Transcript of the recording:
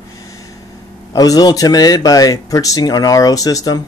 I was a little intimidated by purchasing an RO system.